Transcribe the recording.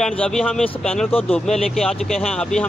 Friends, अभी हम इस पैनल को धूप में लेके आ चुके हैं। अभी हम।